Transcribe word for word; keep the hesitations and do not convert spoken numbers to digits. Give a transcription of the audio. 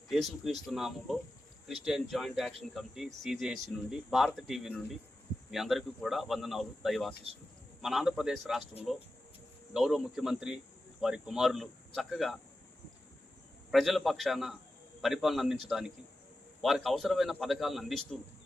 యేసుక్రీస్తు నామంలో Christian Joint Action Committee C J A C నుండి, భారత టీవీ నుండి మీ అందరికీ కూడా వందనాలు, దైవాశీస్సులు. మన ఆంధ్రప్రదేశ్ రాష్ట్రంలో గౌరవ ముఖ్యమంత్రి వారి కుమారులు చక్కగా ప్రజల పక్షాన పరిపాలన అందించడానికి వారికి అవసరమైన పథకాలను అందిస్తూ.